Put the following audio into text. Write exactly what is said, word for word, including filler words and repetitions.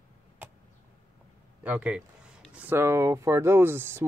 Okay, so for those